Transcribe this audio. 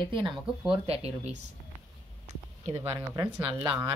இது நமக்கு 430 ருபீஸ். இது பாருங்கள் ஃப்ரெண்ட்ஸ், நல்லா.